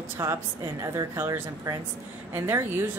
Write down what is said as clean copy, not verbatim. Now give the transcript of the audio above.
Tops in other colors and prints, and they're usually